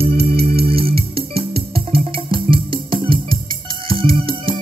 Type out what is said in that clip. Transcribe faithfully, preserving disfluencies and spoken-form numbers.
(no speech)